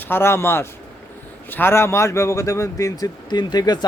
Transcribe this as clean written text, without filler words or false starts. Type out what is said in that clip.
সারা মাস ব্যবহার করতে পারবেন 3 থেকে 4।